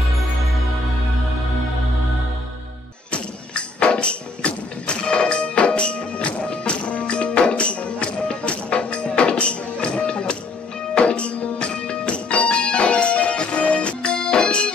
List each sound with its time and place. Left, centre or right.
3.1 s music: left
11.7 s music: left